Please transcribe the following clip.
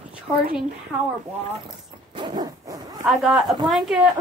Charging power blocks. I got a blanket, a